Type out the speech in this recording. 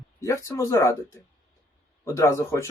Як цьому зарадити? Одразу хочу.